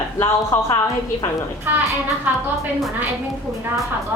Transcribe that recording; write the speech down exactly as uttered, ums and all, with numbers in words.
เล่าคร่าวๆให้พี่ฟังหน่อย ค่ะแอนนะคะก็เป็นหัวหน้าแอดมินพูลวิลล่าค่ะก็